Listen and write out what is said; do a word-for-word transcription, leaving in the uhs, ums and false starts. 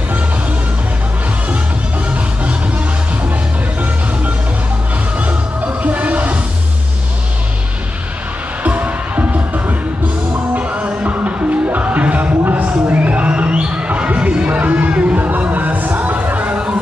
Nakabulastugan, hindi malilimutan ang nasayang.